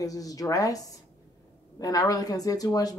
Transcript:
This dress, and I really can't see it too much.